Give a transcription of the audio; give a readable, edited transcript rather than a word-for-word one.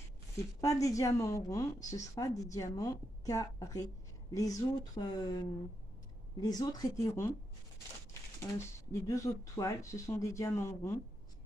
C'est pas des diamants ronds, ce sera des diamants carrés. Les autres étaient ronds. Les deux autres toiles, ce sont des diamants ronds.